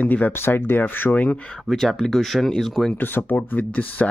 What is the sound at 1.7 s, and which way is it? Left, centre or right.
Speech, centre.